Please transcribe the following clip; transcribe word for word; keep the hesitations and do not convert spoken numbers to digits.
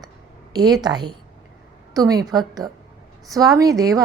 येत आहे. तुम्ही फक्त स्वामी देवा.